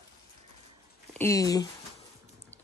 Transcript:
Y.